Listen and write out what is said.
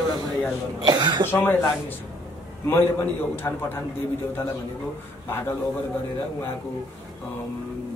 एउटा कुरा याद गर्नु, समय लाग्नेछ। मैले पनि यो उठान पठान देवी देवतालाई भनेको भाकल ओभर गरेर उहाँको।